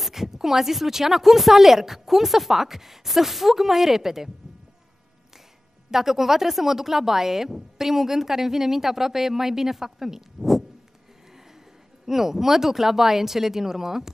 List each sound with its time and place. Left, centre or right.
0.0 s speech: centre
5.9 s speech: centre
12.1 s speech: centre